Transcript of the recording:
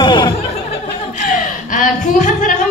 아, 구 한 사람 한.